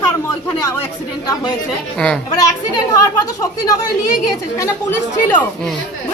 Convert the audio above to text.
ওইখানে অ্যাক্সিডেন্টটা হয়েছে। এবার অ্যাক্সিডেন্ট হওয়ার পর তো শক্তিনগরে নিয়ে গিয়েছে, সেখানে পুলিশ ছিল।